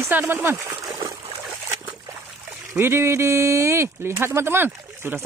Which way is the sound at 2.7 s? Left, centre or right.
Right.